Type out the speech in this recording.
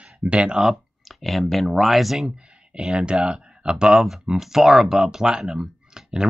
been up and been rising and above, far above platinum. And the